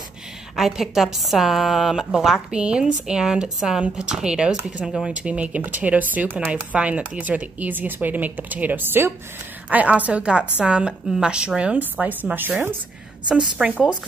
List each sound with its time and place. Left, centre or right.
0.6 s a woman's voice: centre
2.5 s speech: centre
5.1 s speech: centre
11.8 s a woman's voice: right
13.3 s speech: centre
13.7 s speech: right